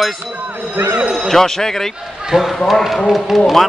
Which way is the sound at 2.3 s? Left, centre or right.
Centre.